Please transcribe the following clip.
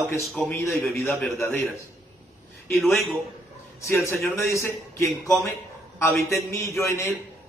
Que es comida y bebida verdaderas. Y luego, si el Señor me dice, quien come, habita en mí, yo en él.